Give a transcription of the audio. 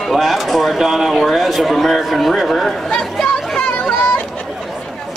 Lap for Donna Juarez of American River. Let's go, Kayla!